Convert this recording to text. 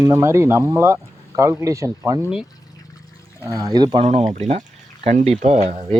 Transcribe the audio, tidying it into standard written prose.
இந்த மாதிரி நம்மளாக கால்குலேஷன் பண்ணி இது பண்ணணும் அப்படின்னா கண்டிப்பாக.